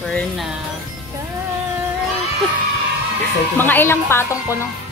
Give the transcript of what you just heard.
Na. Mga ilang patong po ng